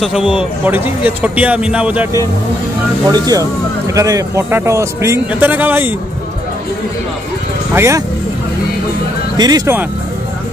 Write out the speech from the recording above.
ସବୁ ପଡ଼ିଛି। ଇଏ ଛୋଟିଆ ମୀନା ବଜାରଟିଏ ପଡ଼ିଛି। ଆଉ ଏଠାରେ ପଟାଟୋ ସ୍ପ୍ରିଙ୍ଗ କେତେ ଲେଖା ଭାଇ? ଆଜ୍ଞା, 30 ଟଙ୍କା।